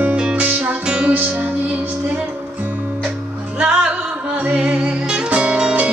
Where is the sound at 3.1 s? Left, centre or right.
Centre.